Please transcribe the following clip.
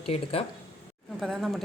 എടുക്കാം. അപ്പോൾ അതാ നമ്മുടെ.